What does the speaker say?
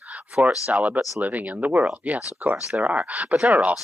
for celibates living in the world. Yes, of course, there are. But there are also